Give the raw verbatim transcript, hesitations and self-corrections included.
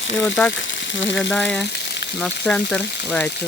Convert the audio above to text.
І отак виглядає наш центр вечором.